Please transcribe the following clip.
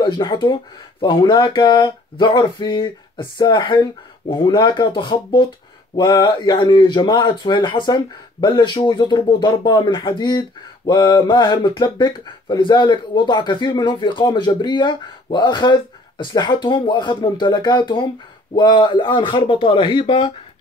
أجنحته. فهناك ذعر في الساحل وهناك تخبط، ويعني جماعة سهيل حسن بلشوا يضربوا ضربة من حديد وماهر متلبك، فلذلك وضع كثير منهم في إقامة جبرية وأخذ أسلحتهم وأخذ ممتلكاتهم، والآن خربطة رهيبة.